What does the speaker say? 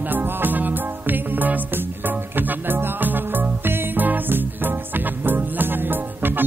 The park, things like a kiss in the dark, things like a sail moonlight.